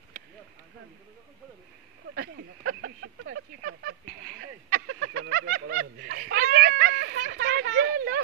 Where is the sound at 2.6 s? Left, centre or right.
Right.